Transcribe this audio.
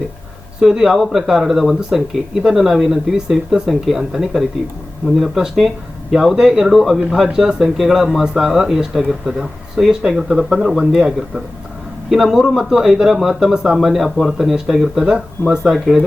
So ಇದು ಯಾವ ಪ್ರಕಾರದ ಒಂದು ಸಂಖ್ಯೆ? ಇದನ್ನು ನಾವೇನಂತೀವಿ? ಸಂಯುಕ್ತ ಸಂಖ್ಯೆ ಅಂತಾನೆ ಕರಿತೀವಿ. ಮುಂದಿನ ಪ್ರಶ್ನೆ, ಯಾವುದೇ ಎರಡು ಅವಿಭಾಜ್ಯ ಸಂಖ್ಯೆಗಳ ಮಸಾಅ ಎಷ್ಟಾಗಿರ್ತದೆ? ಸೊ ಎಷ್ಟಾಗಿರ್ತದಪ್ಪ ಅಂದ್ರೆ ಒಂದೇ ಆಗಿರ್ತದೆ. ಇನ್ನು 3 ಮತ್ತು 5ರ ಮಹತ್ತಮ ಸಾಮಾನ್ಯ ಅಪವರ್ತನ ಎಷ್ಟಾಗಿರ್ತದೆ? ಮಸ ಕೇಳಿದ್ರೆ.